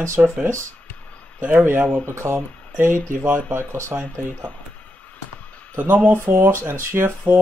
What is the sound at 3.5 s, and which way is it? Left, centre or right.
Speech, right.